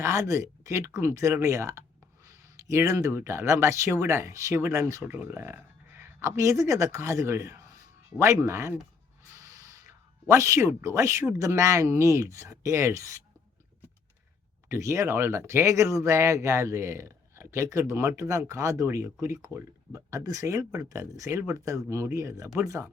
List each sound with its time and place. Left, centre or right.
0.0 s speech: right
2.2 s a sound: right
3.2 s speech: right
5.0 s a sound: right
6.3 s speech: right
9.3 s snort: right
10.2 s speech: right
10.7 s speech: right
14.7 s speech: right